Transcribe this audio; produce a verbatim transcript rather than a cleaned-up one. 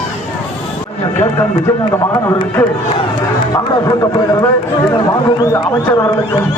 Captain Vijayakanth மகன் அவர்களுக்கு மகுடம் சூட்டப்படுகிறது. எங்கள் மாண்புமிகு அமைச்சர் அவர்களுக்கும்.